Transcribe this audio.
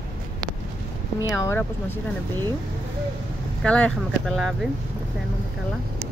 Μία ώρα όπως μας είχαν πει. Καλά είχαμε καταλάβει. Δεν φαίνομαι καλά.